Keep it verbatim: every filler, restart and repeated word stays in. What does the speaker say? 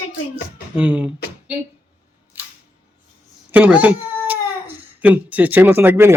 ఉమ్. తిను బిడ్డ, తిను తిను. చే- చేయి మొత్తం తగ్గిపోయింది.